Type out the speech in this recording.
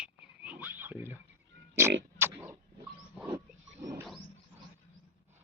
જોઈ લો.